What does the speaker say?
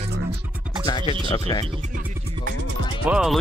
Snackage, okay. Whoa, look.